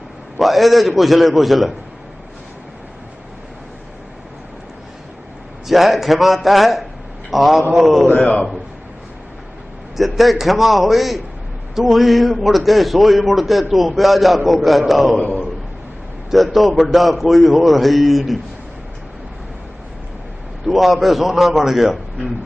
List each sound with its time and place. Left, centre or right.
0.3 s a man's voice: centre
5.6 s a man's voice: centre
10.0 s a man's voice: centre
15.2 s a man's voice: left
16.3 s a man's voice: centre
20.7 s a man's voice: centre